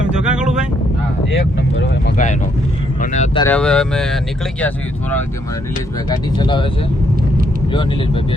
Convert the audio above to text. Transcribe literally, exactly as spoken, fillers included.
તો કાં કાળુભાઈ? હા, એક નંબર હોય, એમાં કાંઈ નો. અને અત્યારે હવે અમે નીકળી ગયા છીએ થોરાળીથી. અમારે નિલેશભાઈ ગાડી ચલાવે છે. જો નિલેશભાઈ, બે.